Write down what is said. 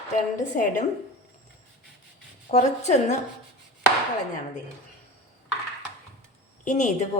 രണ്ട് സൈഡും കുറച്ചൊന്ന് കളഞ്ഞാൽ മതി. ഇനി.